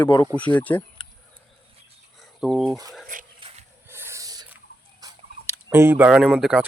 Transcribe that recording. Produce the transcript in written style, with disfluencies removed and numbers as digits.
বড় খুশি হয়েছে। তো এই বাগানের মধ্যে কাজ।